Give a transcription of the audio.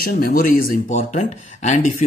Memory is important, and if you